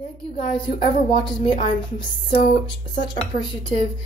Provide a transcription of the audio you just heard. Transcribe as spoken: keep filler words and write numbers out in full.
Thank you guys, whoever watches me. I'm so such appreciative.